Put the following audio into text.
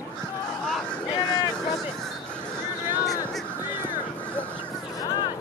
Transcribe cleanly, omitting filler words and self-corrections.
Get it! Drop it.